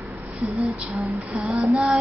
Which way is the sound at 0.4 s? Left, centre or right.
Right.